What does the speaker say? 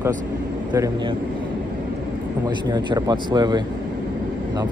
Který mě umožňuje čerpat slevy na